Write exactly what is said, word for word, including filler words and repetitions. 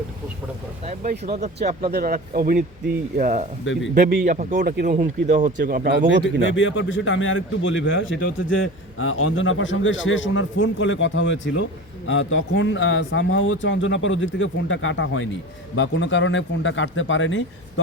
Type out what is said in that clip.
তাই ভাই, শোনা যাচ্ছে আপনাদের আর এক অভিনেত্রী আহ, বেবি। বেবি আপাকেও নাকি এরকম হুমকি দেওয়া হচ্ছে, এরকম আপনার অবগত কিনা? বেবি আপার বিষয়টা আমি আরেকটু বলি ভাইয়া, সেটা হচ্ছে যে আহ, অঞ্জন আপার সঙ্গে শেষ ওনার ফোন কলে কথা হয়েছিল, আহ, তখন সামহাও হচ্ছে অঞ্জন আপার ওদিক থেকে ফোনটা কাটা হয়নি বা কোনো কারণে ফোনটা কাটতে পারেনি।